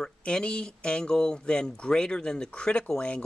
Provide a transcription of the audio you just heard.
Any angle then greater than the critical angle.